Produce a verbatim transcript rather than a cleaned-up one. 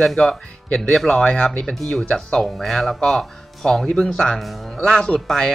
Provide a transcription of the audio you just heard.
อนๆก็เห็นเรียบร้อยครับ นี่เป็นที่อยู่จัดส่งนะฮะแล้วก็ของที่เพิ่งสั่งล่าสุดไป